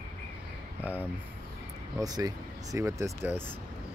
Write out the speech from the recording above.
We'll see what this does.